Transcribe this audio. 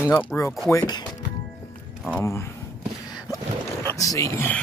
Up real quick. Let's see.